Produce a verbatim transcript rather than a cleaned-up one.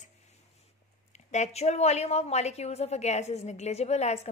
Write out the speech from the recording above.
The actual volume of molecules of a gas is negligible as